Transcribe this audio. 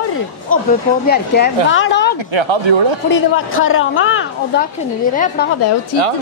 Oppe på Bjerke hver dag. Ja, du gjorde det. Fordi det var korona, og da kunne vi det, for da hadde jeg jo tid til.